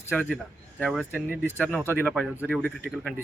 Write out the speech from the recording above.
Discharge दिला त्यावेळेस त्यांनी डिस्चार्ज नव्हता दिला पाहिजे जर एवढी क्रिटिकल कंडिशन.